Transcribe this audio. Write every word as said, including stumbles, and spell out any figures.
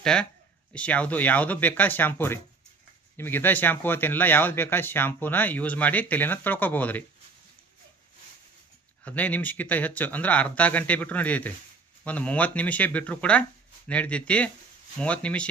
ಯಾವುದು ಯಾವುದು ಬೇಕಾದ ಶಾಂಪೂ ರೀ. ನಿಮ್ಗೆ ಇದೇ ಶಾಂಪೂ ಅಂತೇನಿಲ್ಲ, ಯಾವ್ದು ಬೇಕಾದ ಶಾಂಪೂನ ಯೂಸ್ ಮಾಡಿ ತಲೆನ ತೊಳ್ಕೊಬೋದು ರೀ. ಹದಿನೈದು ನಿಮಿಷಕ್ಕಿಂತ ಹೆಚ್ಚು ಅಂದ್ರೆ ಅರ್ಧ ಗಂಟೆ ಬಿಟ್ಟರು ನಡೀತೈತಿ ರೀ. ಒಂದು ಮೂವತ್ತು ನಿಮಿಷ ಬಿಟ್ಟರು ಕೂಡ ನಡಿತೈತಿ. ಮೂವತ್ತು ನಿಮಿಷ.